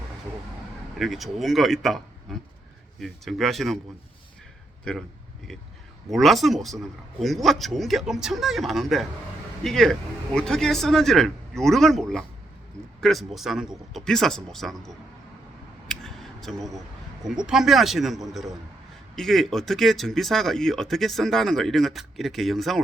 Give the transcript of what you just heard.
가지고 이런 게 좋은 거 있다. 어? 예, 정비하시는 분들은 이게 몰라서 못 쓰는 거야. 공구가 좋은 게 엄청나게 많은데 이게 어떻게 쓰는지를 요령을 몰라. 그래서 못 사는 거고 또 비싸서 못 사는 거고. 저 뭐고 공구 판매하시는 분들은 이게 어떻게 정비사가 이게 어떻게 쓴다는 걸 이런 걸 딱 이렇게 영상으로.